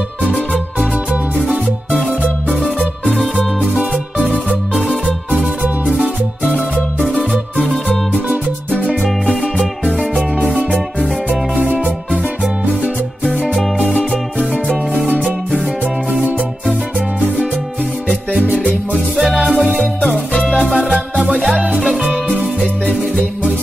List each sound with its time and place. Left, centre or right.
0.2 s music: left
1.5 s music: right
5.4 s music: right
7.6 s music: centre
15.1 s music: centre
19.8 s music: left
20.6 s music: centre
22.6 s music: left